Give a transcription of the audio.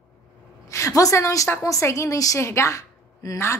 Você não está conseguindo enxergar nada.